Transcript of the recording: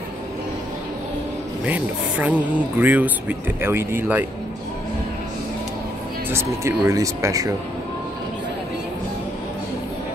Man, the front grills with the LED light just make it really special.